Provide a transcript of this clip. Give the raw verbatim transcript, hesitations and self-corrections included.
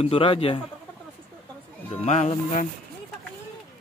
Guntur aja. Udah malam kan.